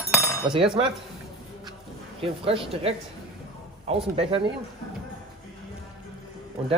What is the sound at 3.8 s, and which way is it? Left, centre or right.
Speech, right.